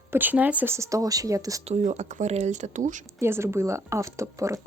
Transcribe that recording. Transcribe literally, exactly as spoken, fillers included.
Починається все з того, що я тестую акварель та туш. Я зробила автопортрет.